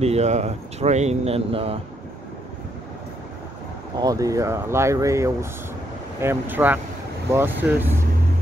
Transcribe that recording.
The train and all the light rails, Amtrak, buses.